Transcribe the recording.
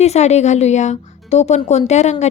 साडी घालूया, तो पण कोणत्या रंगाची.